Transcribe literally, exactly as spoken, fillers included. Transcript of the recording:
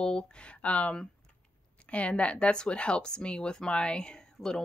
Um, and that, that's what helps me with my little